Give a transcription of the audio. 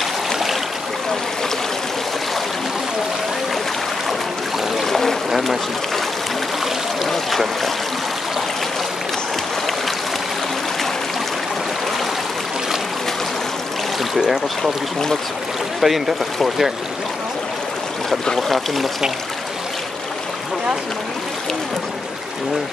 Ja, maar ja, dat is wel. Een PR was geloof ik iets van 132 vorig jaar. Ik ga het toch wel gaaf vinden dat ze. Ja.